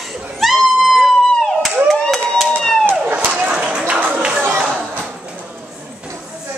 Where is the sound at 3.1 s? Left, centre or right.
Right.